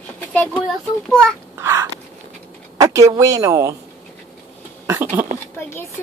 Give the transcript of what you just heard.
Seguro supo. ¡Ah, qué bueno! Porque.